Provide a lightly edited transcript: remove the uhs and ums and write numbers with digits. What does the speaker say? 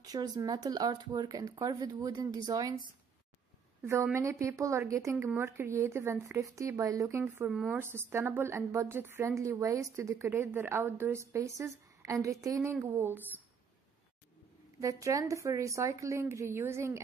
Metal artwork and carved wooden designs. Though many people are getting more creative and thrifty by looking for more sustainable and budget-friendly ways to decorate their outdoor spaces and retaining walls. The trend for recycling, reusing,